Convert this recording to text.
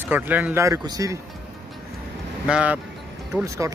سکاټلند لارې کوڅې دي، دا ټول.